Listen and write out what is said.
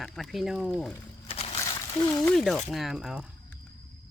นะพี่น้อง อุ้ย ดอกงามเอา